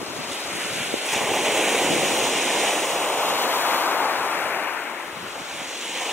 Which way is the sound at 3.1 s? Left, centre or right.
Left.